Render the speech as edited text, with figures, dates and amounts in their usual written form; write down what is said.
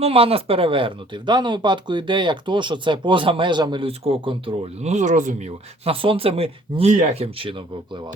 Ну, Манас перевернутий. В даному випадку йде як то, що це поза межами людського контролю. Ну, зрозуміло. На сонце ми ніяким чином повпливати.